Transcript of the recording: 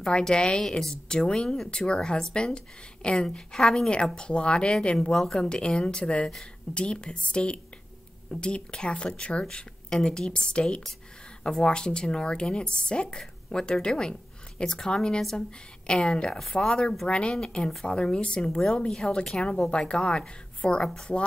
Viday is doing to her husband and having it applauded and welcomed into the deep state, deep Catholic Church and the deep state of Washington, Oregon. It's sick what they're doing. It's communism, and Father Brennan and Father Meeusen will be held accountable by God for